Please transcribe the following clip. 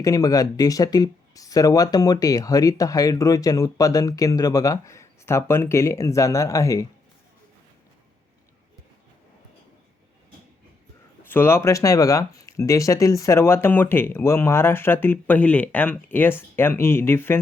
ठिकाणी बघा देशातील सर्वात मोठे हरित हायड्रोजन उत्पादन केंद्र बघा स्थापन केले जाणार आहे. 16वा प्रश्न आहे बघा, देशातील सर्वात मोठे व महाराष्ट्रातील पहिले MSME defence.